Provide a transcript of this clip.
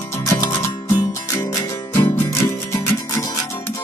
(no speech)